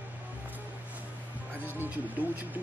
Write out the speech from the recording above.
I just need you to do what you do.